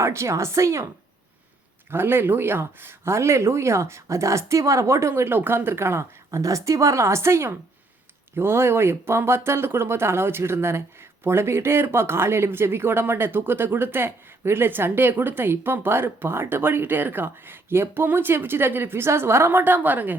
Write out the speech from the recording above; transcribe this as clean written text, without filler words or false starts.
ராஜ்யம் அசையும். அல்லேலூயா, அல்லேலூயா. அது அஸ்திபாரம் போட்டு உங்கள் வீட்டில் உட்காந்துருக்காளாம். அந்த அஸ்திபாரம் அசையும். யோ யோ எப்போ பார்த்தாலும் இந்த குடும்பத்தை அள வச்சுக்கிட்டு இருந்தானே, புலம்பிக்கிட்டே இருப்பா. காலை எழுப்பி செபிக்க விட மாட்டேன், தூக்கத்தை கொடுத்தேன், வீட்டில் சண்டையை கொடுத்தேன், இப்போ பாரு பாட்டு பாடிக்கிட்டே இருக்கான். எப்பவும் செபிச்சுட்டா சொல்லி பிசாசு வரமாட்டான் பாருங்க.